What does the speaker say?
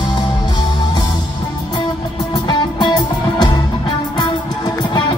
(no speech)